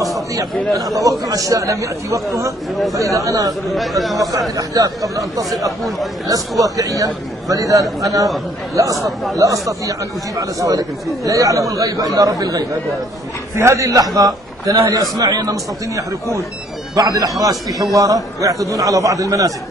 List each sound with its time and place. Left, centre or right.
1.2 s a man's voice: right
3.6 s speech: centre
4.3 s speech: right
6.6 s a man's voice: right
9.0 s speech: centre
9.4 s speech: right
13.6 s speech: right